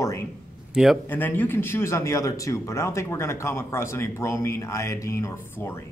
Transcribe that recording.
Yep. And then you can choose on the other two, but I don't think we're going to come across any bromine, iodine, or fluorine.